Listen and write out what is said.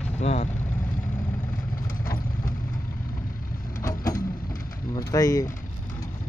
Bartai.